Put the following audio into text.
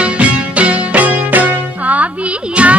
ආවි.